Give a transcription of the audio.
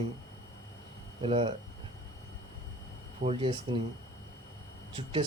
ఇలా ఫోల్డ్ చేసుకుని చుట్టేసి.